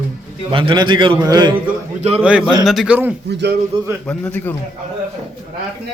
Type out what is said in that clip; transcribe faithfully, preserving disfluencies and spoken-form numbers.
બંધ નથી કરવું. ઓય, બંધ નથી કરવું, બંધ નથી કરવું.